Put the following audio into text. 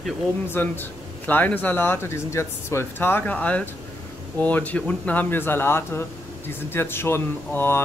Hier oben sind kleine Salate, die sind jetzt 12 Tage alt. Und hier unten haben wir Salate, die sind jetzt schon